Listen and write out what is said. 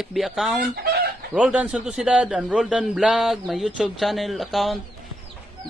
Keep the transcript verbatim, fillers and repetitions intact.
F B account, Roldan Santosidad and Roldan Vlog, my YouTube channel account.